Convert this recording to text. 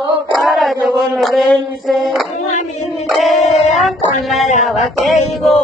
Kara jogono bemise. Mini de an kanna ya wa ke igo.